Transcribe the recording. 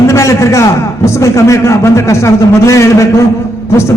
ಬಂದ ಮೇಲೆ ತಿರ್ಗಾ ಪುಸ್ತಕ ಕಮ್ಮಿ ಬಂದ್ರೆ ಕಷ್ಟ ಆಗುತ್ತೆ. ಮೊದಲೇ ಹೇಳಬೇಕು ಪುಸ್ತಕ.